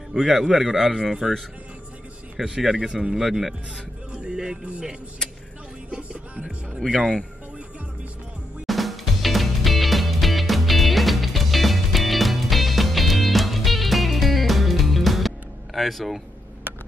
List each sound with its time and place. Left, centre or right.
0.1 s a man's voice: centre
2.3 s a man's voice: centre
3.2 s speech: centre
4.1 s music: centre
5.9 s speech: right
8.6 s music: centre